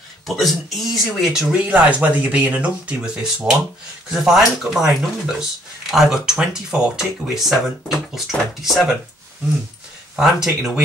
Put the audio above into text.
But there's an easy way to realise whether you're being a numpty with this one, because if I look at my numbers, I've got 24 take away 7 equals 27. If I'm taking away